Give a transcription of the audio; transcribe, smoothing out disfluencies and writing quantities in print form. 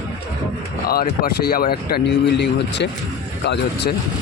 আর পাশেই আবার একটা নিউ বিল্ডিং হচ্ছে, কাজ হচ্ছে।